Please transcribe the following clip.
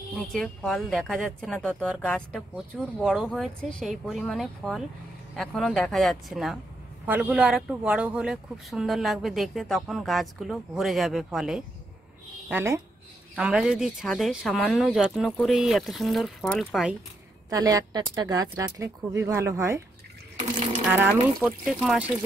নিচে ফল দেখা যাচ্ছে না তত, আর গাছটা প্রচুর বড় হয়েছে, সেই পরিমাণে ফল এখনও দেখা যাচ্ছে না। ফলগুলো আর একটু বড় হলে খুব সুন্দর লাগবে দেখতে, তখন গাছগুলো ভরে যাবে ফলে। তাহলে আমরা যদি ছাদে সামান্য যত্ন করেই এত সুন্দর ফল পাই, তাহলে একটা একটা গাছ রাখলে খুবই ভালো হয়। আর আমি প্রত্যেক মাসে